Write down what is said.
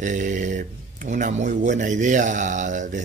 Una muy buena idea.